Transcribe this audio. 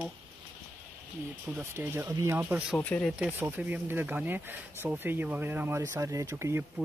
ये पूरा स्टेज है। अभी यहाँ पर सोफ़े रहते हैं, सोफ़े भी हमने लगाने हैं, सोफ़े ये वगैरह हमारे साथ रह चुके हैं। ये पूरा।